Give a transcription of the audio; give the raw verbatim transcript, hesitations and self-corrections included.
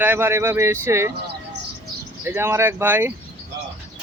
Driver এভাবে এসে, এই যে আমার এক ভাই।